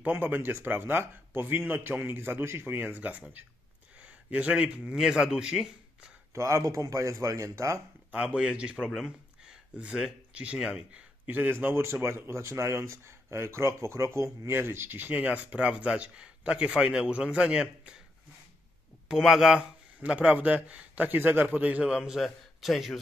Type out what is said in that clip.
Pompa będzie sprawna, powinno ciągnik zadusić, powinien zgasnąć. Jeżeli nie zadusi, to albo pompa jest walnięta, albo jest gdzieś problem z ciśnieniami. I wtedy znowu trzeba, zaczynając krok po kroku, mierzyć ciśnienia, sprawdzać. Takie fajne urządzenie. Pomaga naprawdę. Taki zegar, podejrzewam, że część już